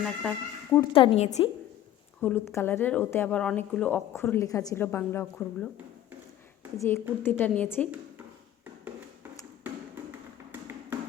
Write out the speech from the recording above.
একটা কুর্তা নিয়েছি হলুদ কালারের, ওতে আবার অনেকগুলো অক্ষর লেখা ছিল, বাংলা অক্ষরগুলো। এই যে এই কুর্তিটা নিয়েছি।